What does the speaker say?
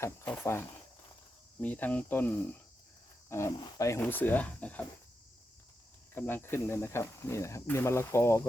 ครับข้าวฟาง มีทั้งต้น ไปหูเสือนะครับ กำลังขึ้นเลยนะครับ นี่นะครับนี่มะละกอ